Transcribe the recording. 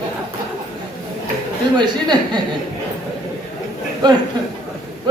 ती मशीन आहे. पण.